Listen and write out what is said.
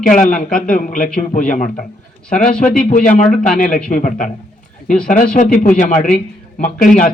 ಕೇಳಲ್ಲ, ನಾನು ಕದ್ದು ಲಕ್ಷ್ಮೀ ಪೂಜೆ ಮಾಡ್ತಾಳೆ. ಸರಸ್ವತಿ ಪೂಜೆ ಮಾಡ್ರೆ ತಾನೇ ಲಕ್ಷ್ಮಿ ಬರ್ತಾಳೆ. ನೀವು ಸರಸ್ವತಿ ಪೂಜೆ ಮಾಡ್ರಿ, ಮಕ್ಕಳಿಗೆ.